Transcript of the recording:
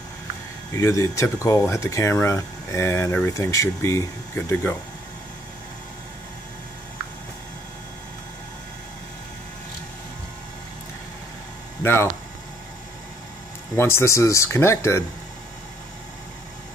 You do the typical hit the camera and everything should be good to go. Now, once this is connected,